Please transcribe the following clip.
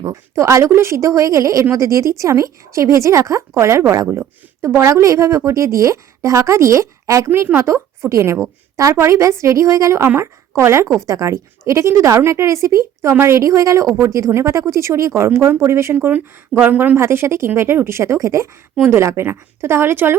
তো আলুগুলো সিদ্ধ হয়ে গেলে এর মধ্যে দিয়ে দিচ্ছি আমি সেই ভেজে রাখা কলার বড়াগুলো। তো বড়াগুলো এইভাবে ওপর দিয়ে দিয়ে ঢাকা দিয়ে 1 মিনিট মতো ফুটিয়ে নেব। তারপরেই ব্যাস রেডি হয়ে গেল আমার কলার কোফতা কারি। এটা কিন্তু দারুণ একটা রেসিপি। তো আমার রেডি হয়ে গেল। ওপর দিয়ে ধনেপাতা কুচি ছড়িয়ে গরম গরম পরিবেশন করুন, গরম গরম ভাতের সাথে কিংবা এটা রুটির সাথেও খেতে মন্দ লাগবে না। তো তাহলে চলো।